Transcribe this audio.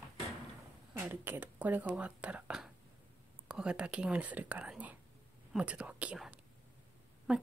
あるけど、これが終わったら小型犬用にするからね。もうちょっと大きいのに。